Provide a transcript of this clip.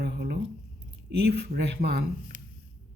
হলো, if Rehman.